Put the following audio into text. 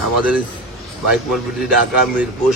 আমাদের বাইক মল ঢাকা, মিরপুর।